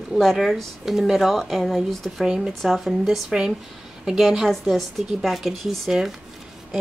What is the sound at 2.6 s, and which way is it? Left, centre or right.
Speech, centre.